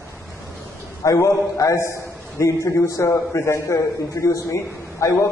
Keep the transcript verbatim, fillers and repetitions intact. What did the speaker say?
I worked, as the introducer, presenter introduced me, I worked.